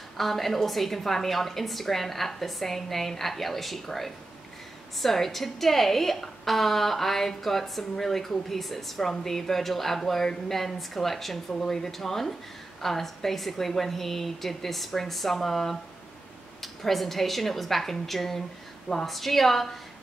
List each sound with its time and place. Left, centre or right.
0.2 s a woman's voice: centre